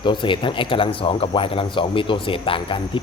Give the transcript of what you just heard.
ตัวเศษทั้ง x กำลังสองกับ y กำลังสองมีตัวเศษต่างกันที่